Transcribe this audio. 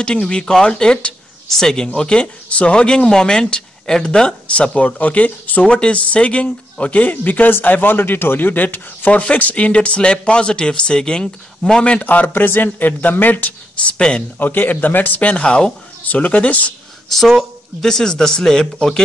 We called it sagging. Okay, so hogging moment at the support. Okay, so what is sagging? Okay, because I've already told you that for fixed ended slab positive sagging moment are present at the mid span. Okay, at the mid span how? So look at this. So this is the slab. Okay.